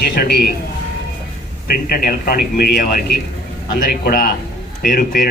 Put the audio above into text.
చేసినటువంటి print and electronic media వారికి అందరికి కూడా పేరు పేరు.